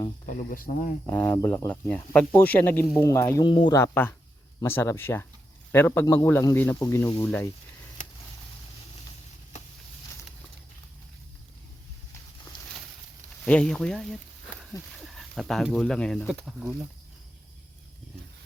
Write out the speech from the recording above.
Palugas na nga eh. Bulaklak niya. Pag po siya naging bunga, yung mura pa, masarap siya. Pero pag magulang, hindi na po ginugulay. Ay, ay, kuya, ayan. Katago lang eh, no? Katago lang.